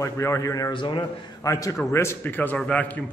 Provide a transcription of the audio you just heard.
Like we are here in Arizona. I took a risk because our vacuum